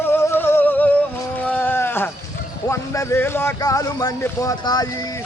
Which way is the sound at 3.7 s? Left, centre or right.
Left.